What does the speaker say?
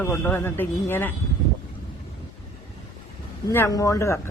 കൊണ്ടുവന്നിട്ട് ഇങ്ങനെ ഇനി അങ്ങോട്ട് വെക്കണം.